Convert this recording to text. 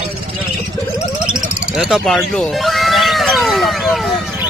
Ito, Parblo.